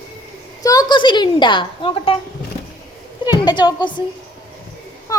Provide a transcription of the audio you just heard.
ചോക്കോസിലുണ്ടാ? നോക്കട്ടെ, ഇതിലുണ്ടാ ചോക്കോസ്?